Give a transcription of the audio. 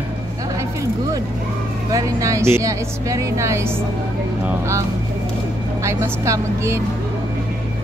I feel good. Very nice. Yeah, it's very nice. Oh. I must come again.